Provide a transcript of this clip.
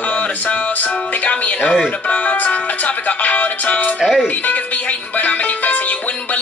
All the sauce. They got me in all the blogs. A topic of all the talk. Hey. These niggas be hating, but I'ma keep flexing. You wouldn't believe.